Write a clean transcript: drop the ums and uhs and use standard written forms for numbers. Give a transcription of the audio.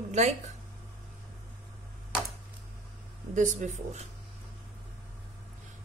Like this before.